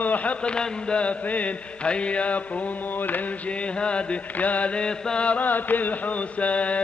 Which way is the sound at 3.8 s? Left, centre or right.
Left.